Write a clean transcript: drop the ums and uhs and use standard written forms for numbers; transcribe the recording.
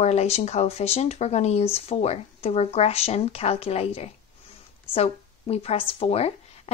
Correlation coefficient, we're going to use 4, the regression calculator. So we press 4.